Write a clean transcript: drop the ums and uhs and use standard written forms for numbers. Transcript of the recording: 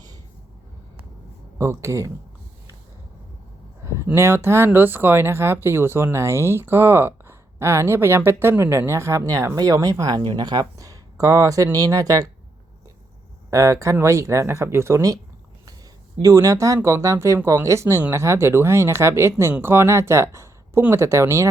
โอเค แนวต้านโดสคอยนะครับ จะอยู่โซนไหนก็ เนี่ยพยายาม pattern เป็นแบบนี้ครับเนี่ยไม่ยอมให้ผ่านอยู่นะครับ ก็เส้นนี้น่าจะ คั่นไว้อีกแล้วนะครับ อยู่โซนนี้ อยู่แนวต้านของ time frame ของ S1 นะครับ เดี๋ยวดูให้นะครับ S1 ข้อน่าจะพุ่งมาแต่แถวนี้